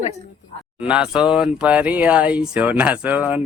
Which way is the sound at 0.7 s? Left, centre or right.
Centre.